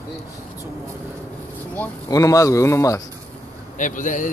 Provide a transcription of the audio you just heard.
Two more. Uno más, güey, uno más. Pues.